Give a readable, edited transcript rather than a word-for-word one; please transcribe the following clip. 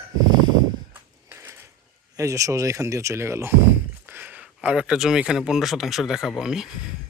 এই যে সোজা এখান দিয়ে চলে গেল। আর একটা জমি এখানে 15 শতাংশ দেখাবো আমি।